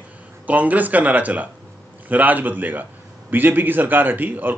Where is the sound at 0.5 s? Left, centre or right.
Right.